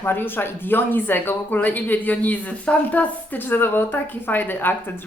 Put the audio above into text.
Mariusza i Dionizego, w ogóle imię Dionizy, fantastyczne, to był taki fajny akcent.